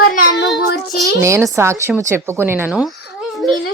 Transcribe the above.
నన్ను గూర్చి నేను సాక్ష్యము చెప్పుకునినను. నేను.